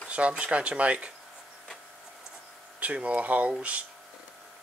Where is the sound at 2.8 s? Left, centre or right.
Right.